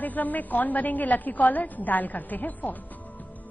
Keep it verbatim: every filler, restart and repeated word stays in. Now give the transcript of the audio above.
कार्यक्रम में कौन बनेंगे lucky collar, dial करते हैं फोन।